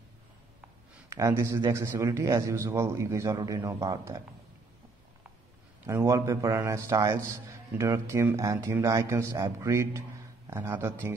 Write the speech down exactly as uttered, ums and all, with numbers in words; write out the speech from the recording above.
And this is the accessibility, as usual, you guys already know about that. And wallpaper and styles, dark theme and themed icons, app grid and other things.